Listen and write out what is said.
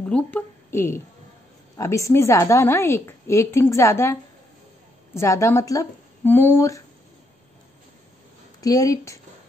Group A. अब इसमें ज़्यादा ना, एक थिंग ज़्यादा, ज़्यादा मतलब मोर। Clear it?